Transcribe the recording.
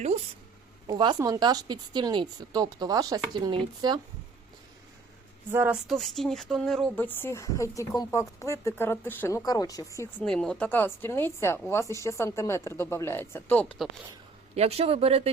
Плюс у вас монтаж під стільницю. Тобто ваша стільниця. Зараз товсті ніхто не робить ці компакт-плити, каратиші. Ну, коротше, фіг з ними. Отака стільниця, у вас іще сантиметр додається. Тобто, якщо ви берете